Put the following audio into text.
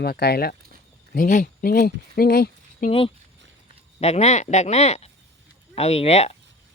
มาไกลแล้ว นี่ไง นี่ไง นี่ไง นี่ไง ดักหน้า ดักหน้า เอาอีกแล้ว